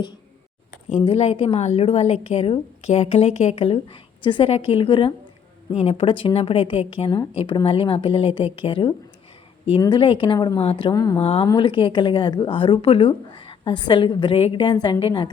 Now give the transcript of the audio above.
ఇందులో అయితే మా అల్లుడు వాళ్ళు ఎక్కారు, కేకలే కేకలు. చూసారా కీలుగుర్రం? నేను ఎప్పుడో చిన్నప్పుడు అయితే ఎక్కాను, ఇప్పుడు మళ్ళీ మా పిల్లలు అయితే ఎక్కారు. ఇందులో ఎక్కినప్పుడు మాత్రం మామూలు కేకలు కాదు, అరుపులు. అసలు బ్రేక్ డ్యాన్స్ అంటే నాకు.